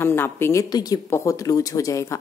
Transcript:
हम नापेंगे तो ये बहुत लूज हो जाएगा।